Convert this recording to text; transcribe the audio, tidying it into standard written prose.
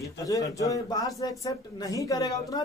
जो बाहर से एक्सेप्ट नहीं करेगा उतना।